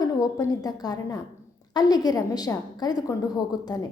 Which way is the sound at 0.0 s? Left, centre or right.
Centre.